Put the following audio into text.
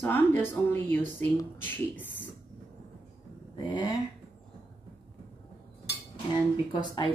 So I'm just only using cheese there. And because I